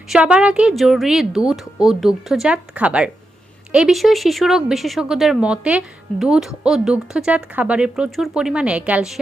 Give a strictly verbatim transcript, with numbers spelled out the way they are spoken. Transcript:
সবার আগে জরুরি দুধ ও দুগ্ধজাত খাবার। এ বিষয়ে শিশুরোগ বিশেষজ্ঞদের মতে, দুধ ও দুগ্ধজাত খাবারে প্রচুর পরিমাণে ক্যালসিয়াম।